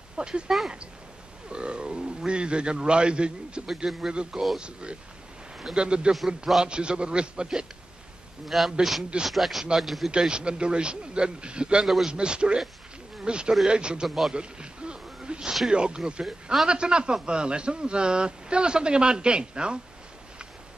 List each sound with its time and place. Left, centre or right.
0.2 s speech: right
1.5 s speech: right
3.6 s a man's voice: centre
4.1 s speech: right
8.5 s speech: centre
10.1 s speech: right
11.8 s a man's voice: centre
12.1 s speech: right
14.0 s speech: centre
14.3 s a sound: right
15.7 s speech: right